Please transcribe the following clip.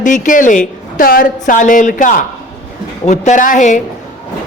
केले तर चालेल का? उत्तर आहे.